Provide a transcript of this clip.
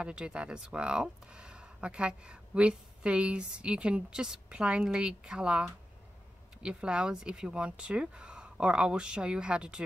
To do that as well. Okay, with these you can just plainly colour your flowers if you want to, or I will show you how to do.